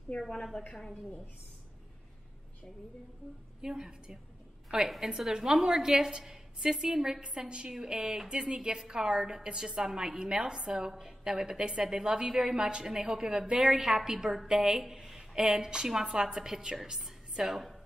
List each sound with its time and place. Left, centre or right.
0.1 s a woman's voice: left
3.6 s a woman's voice: centre